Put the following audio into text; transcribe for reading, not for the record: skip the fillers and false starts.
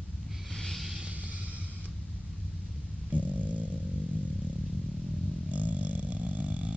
(no speech)